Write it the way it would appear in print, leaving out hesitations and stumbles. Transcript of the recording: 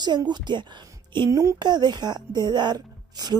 angustia y nunca deja de dar fruto.